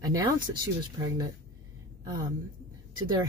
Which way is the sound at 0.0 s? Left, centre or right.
Centre.